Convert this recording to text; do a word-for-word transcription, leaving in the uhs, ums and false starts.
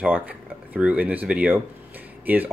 Talk through in this video is